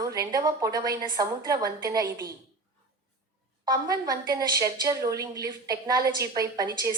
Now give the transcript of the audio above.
రెండవ పొడవైన సముద్ర వంతెన ఇది. పంబన్ వంతెన షెర్జర్ రోలింగ్ లిఫ్ట్ టెక్నాలజీపై పనిచేస్తుంది.